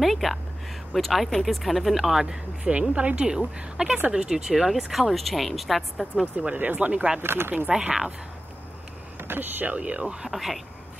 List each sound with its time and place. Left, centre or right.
0.0 s speech: centre
2.8 s a woman's voice: centre
6.3 s speech: right
7.2 s speech: right
9.3 s speech: right
9.8 s speech: right
10.3 s speech: centre